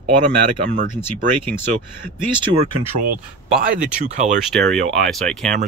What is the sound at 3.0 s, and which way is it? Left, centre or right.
Speech, right.